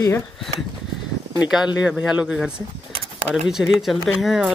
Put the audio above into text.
है निकाल लिया भैया लोग के घर से। और अभी चलिए चलते हैं। और।